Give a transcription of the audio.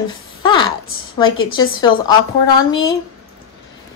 Fat. Like it just feels awkward on me.